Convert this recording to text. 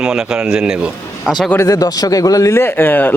মনে করেন যে নেব। আশা করি যে দর্শক এগুলো নিলে।